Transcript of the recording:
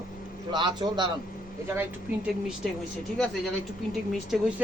আঁচল, দাঁড়ান, এই জায়গায় একটু প্রিন্টিং মিস্টেক হয়েছে, ঠিক আছে, এই জায়গায় একটু প্রিন্টিং মিস্টেক হয়েছে।